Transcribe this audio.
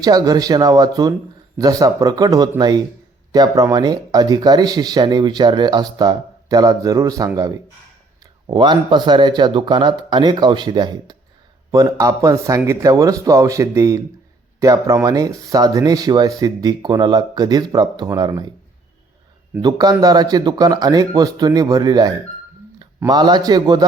च्या घर्षणा वाचून जसा प्रकट होत नाही, त्याप्रमाणे अधिकारी शिष्याने विचारले असता त्याला जरूर सांगावे. वानपसाऱ्याच्या दुकानात अनेक औषधे आहेत, पण आपण सांगितल्यावरच तो औषध देईल. त्याप्रमाणे साधनेशिवाय सिद्धी कोणाला कधीच प्राप्त होणार नाही. दुकानदाराचे दुकान अनेक वस्तूंनी भरलेले आहे. मालाचे गोदाम.